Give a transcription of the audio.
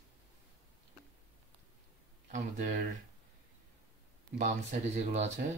আমাদের বাম সাইডে যেগুলো আছে।